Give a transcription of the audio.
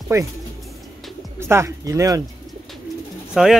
Eh. Basta, yun na yun. So yun.